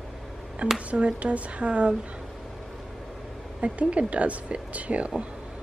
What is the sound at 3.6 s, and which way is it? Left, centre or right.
A woman's voice, right.